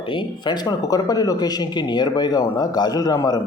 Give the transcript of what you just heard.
Friends, మన కూకట్పల్లి లొకేషన్కి near బైగా ఉన్న గాజుల రామారం.